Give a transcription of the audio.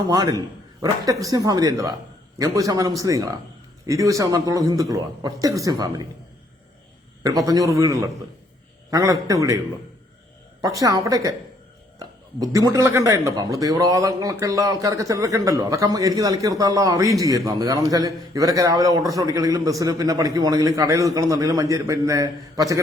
വാർഡിൽ ഒരൊറ്റ Christian family എന്റെതാ. 80% മുസ്ലിങ്ങളാണ്, 20% ഹിന്ദുക്കളുമാണ്. ഒറ്റ ക്രിസ്ത്യൻ ഫാമിലി, ഒരു 500 വീടുള്ളിടത്ത് ഞങ്ങളൊറ്റ വീടേ ഉള്ളൂ. പക്ഷെ അവിടെയൊക്കെ ബുദ്ധിമുട്ടുകളൊക്കെ ഉണ്ടായിട്ടുണ്ട്. അപ്പം നമ്മൾ തീവ്രവാദങ്ങളൊക്കെ ഉള്ള ആൾക്കാരൊക്കെ ചിലരൊക്കെ ഉണ്ടല്ലോ. അതൊക്കെ എനിക്ക് നിലയ്ക്ക് നിർത്താനുള്ള അറിയുകയും ചെയ്യായിരുന്നു അന്ന്. കാരണം വെച്ചാൽ ഇവരൊക്കെ രാവിലെ ഓട്ടോറിക്ഷ ഓടിക്കണമെങ്കിലും ബസ്സിൽ പിന്നെ പണിക്ക് പോകണമെങ്കിലും കടയിൽ നിൽക്കണമെന്നുണ്ടെങ്കിലും മഞ്ചേരി പിന്നെ പച്ചക്കറി.